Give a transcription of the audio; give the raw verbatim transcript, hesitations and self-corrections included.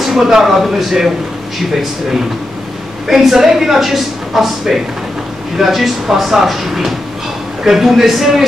Dar la Dumnezeu și veți trăi. Înțeleg din acest aspect și din acest pasaj citit că Dumnezeu.